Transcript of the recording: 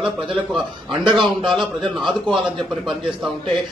ప్రజలకు అండగా ఉండాలా, ప్రజలను ఆదుకోవాలని చెప్పని పనిచేస్తా ఉంటే.